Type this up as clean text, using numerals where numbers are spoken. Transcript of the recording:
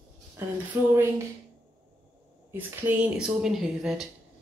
And the flooring is clean, it's all been hoovered.